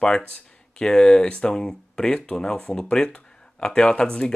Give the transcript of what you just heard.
Partes que estão em preto, né, o fundo preto, a tela está desligada.